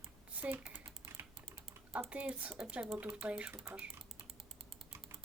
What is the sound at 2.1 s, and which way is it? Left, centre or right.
Speech, centre.